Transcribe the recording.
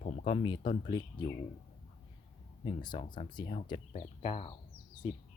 ผมก็มีต้นพริกอยู่ 1 2 3 4 5 6 7 8 9 10